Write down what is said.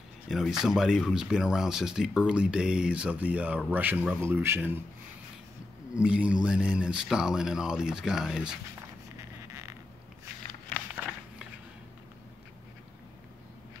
You know, he's somebody who's been around since the early days of the Russian Revolution, meeting Lenin and Stalin and all these guys.